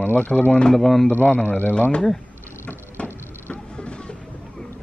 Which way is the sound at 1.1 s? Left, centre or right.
Left.